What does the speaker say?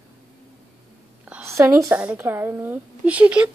Sunnyside Academy. You should get